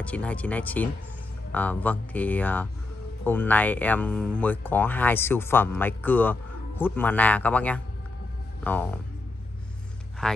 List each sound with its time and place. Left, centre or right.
0.0 s speech: centre
10.2 s speech: centre